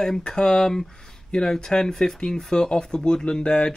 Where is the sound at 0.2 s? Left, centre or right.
Centre.